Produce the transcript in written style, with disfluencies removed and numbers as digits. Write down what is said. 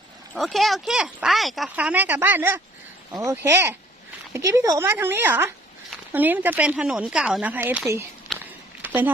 โอเค โอเค ไปกลับพาแม่กลับบ้านเนอะโอเค เมื่อกี้พี่โถมาทางนี้เหรอ ตรงนี้มันจะเป็นถนนเก่านะคะ FC เป็น